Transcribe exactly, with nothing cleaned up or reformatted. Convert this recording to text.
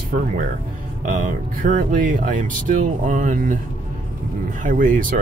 Firmware. Uh, currently, I am still on highway, sorry,